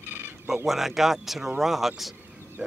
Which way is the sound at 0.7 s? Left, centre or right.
Centre.